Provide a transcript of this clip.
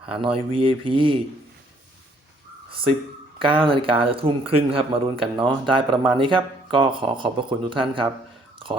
ฮานอย VIP 19 นาฬิกาหรือทุ่มครึ่งครับ มารุ้นกันเนาะได้ประมาณนี้ครับ ก็ขอขอบพระคุณทุกท่านครับ ขอ